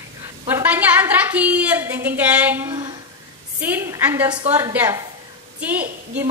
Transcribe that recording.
Pertanyaan terakhir, jeng jeng jeng. Sin_dev. Ci, gimana?